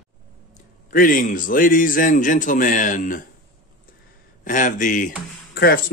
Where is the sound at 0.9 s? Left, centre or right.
Left.